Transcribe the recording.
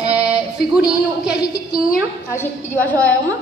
Figurino, o que a gente tinha, a gente pediu a Joelma.